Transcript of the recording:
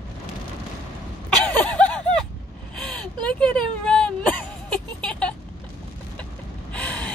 Look at him run. Yeah.